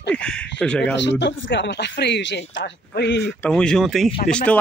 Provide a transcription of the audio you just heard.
Eu chego a luta. Mas tá frio, gente. Tá frio. Tamo junto, hein? Tá. Deixa teu